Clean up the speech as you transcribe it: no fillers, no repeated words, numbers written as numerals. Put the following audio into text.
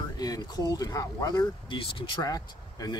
In cold and hot weather, these contract and